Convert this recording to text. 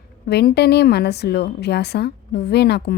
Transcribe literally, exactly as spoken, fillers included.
వెంటనే మనసులో, వ్యాస, నువ్వే నాకు.